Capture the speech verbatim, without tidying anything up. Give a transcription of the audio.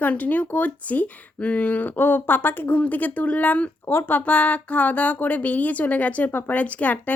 Continue করছি। ও পাপাকে ঘুম থেকে তুললাম, ওর পাপা খাওয়া দাওয়া করে বেরিয়ে চলে গেছে। ওর পাপার আজকে আটটায়।